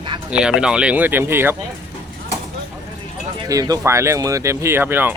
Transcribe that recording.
นี่ครับพี่น้องเร่งมือเต็มที่ครับ ทีมทุกฝ่ายเร่งมือเต็มที่ครับพี่น้อง